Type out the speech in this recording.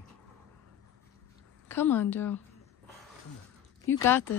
Come on, Joe. You got this.